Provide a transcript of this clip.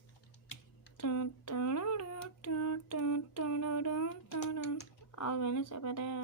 Al beni sepete.